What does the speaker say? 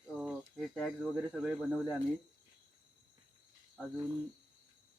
हे टॅग्स वगैरे सगळे बनवले आम्ही. अजून.